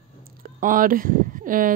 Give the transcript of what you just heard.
और।